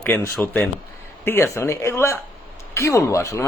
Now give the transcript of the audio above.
কেন সোতেন, ঠিক আছে, মানে এগুলা কি বলবো আসলে।